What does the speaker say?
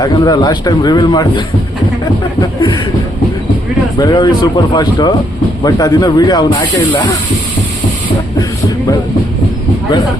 ಯಾಕಂದ್ರೆ last time reveal ಮಾಡಿದೆ Belagavi super fast, but ಅದಿನ್ನ video ಅವ್ನು ಹಾಕೇ ಇಲ್ಲ.